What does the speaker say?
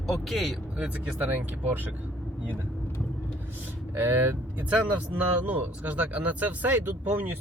Окей, дивіться, який старенький поршик їде. І це ну, скажімо так, а на це все йдуть повністю.